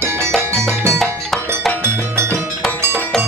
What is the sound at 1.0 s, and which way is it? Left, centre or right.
Music, centre.